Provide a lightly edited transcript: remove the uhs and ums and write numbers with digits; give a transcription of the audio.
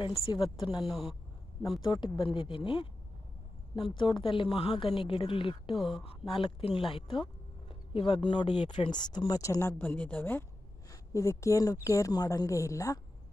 Friends, ಇವತ್ತು ನಾನು ನಮ್ಮ ತೋಟಕ್ಕೆ ಬಂದಿದ್ದೀನಿ. ನಮ್ಮ ತೋಟದಲ್ಲಿ ಮಹಾಗನಿ ಗಿಡಗಳಿಟ್ಟು 4 ತಿಂಗಳಾಯಿತು. ಇವಾಗ ನೋಡಿ ಫ್ರೆಂಡ್ಸ್, ತುಂಬ ಚೆನ್ನಾಗಿ ಬಂದಿದ್ದಾವೆ. ಇದಕ್ಕೇನು ಕೇರ್ ಮಾಡೋಂಗೆ ಇಲ್ಲ.